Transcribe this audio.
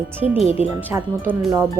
দিয়ে দিলাম স্বাদ মতন লবণ।